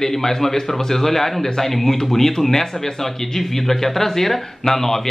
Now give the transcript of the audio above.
Dele mais uma vez para vocês olharem, um design muito bonito, nessa versão aqui de vidro aqui a traseira, na 9.